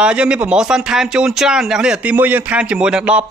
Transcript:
យើងមាន promotion ថែមជូនច្រើនអ្នកនេះ។ ទី1 យើងថែមជាមួយនឹងដប។